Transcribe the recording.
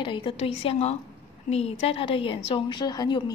的一个对象哦。你在他的眼中是很有名。